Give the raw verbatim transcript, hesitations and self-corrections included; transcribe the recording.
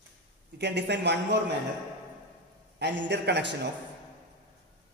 You can define one more manner, an interconnection of.